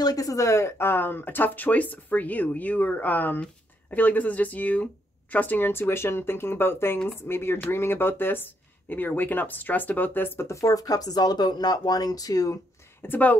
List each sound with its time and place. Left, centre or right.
0.0 s speech: left
10.5 s speech: left
13.0 s speech: left